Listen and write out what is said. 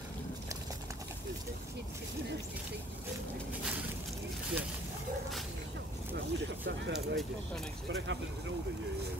Yeah. That's outrageous. But it happens in all the UEEs.